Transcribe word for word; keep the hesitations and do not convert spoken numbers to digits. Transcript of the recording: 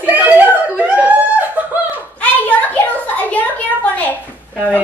Escucha. Ey, yo lo quiero usar, yo lo quiero poner. A ver.